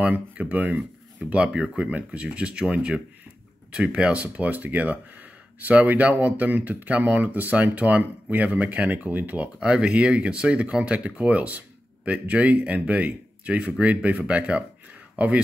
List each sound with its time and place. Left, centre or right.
0.0 s speech: right